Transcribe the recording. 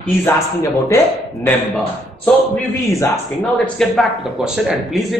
He is asking about a number. So V is asking. Now let's get back to the question, and please.